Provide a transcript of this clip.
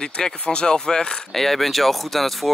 Die trekken vanzelf weg. En jij bent je al goed aan het